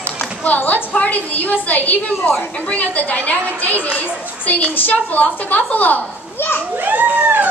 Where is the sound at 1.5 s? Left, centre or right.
Left.